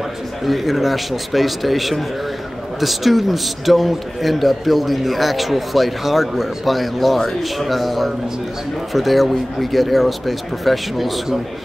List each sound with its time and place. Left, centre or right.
0.5 s a man's voice: centre